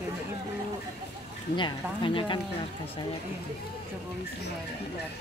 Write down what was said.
Ibu. Ya, kebanyakan keluarga saya gitu. Jokowi semua ya.